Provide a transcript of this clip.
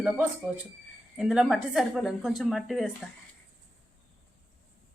పోసుకోవచ్చు. ఇందులో మట్టి సరిపోలేదు, కొంచెం మట్టి వేస్తా.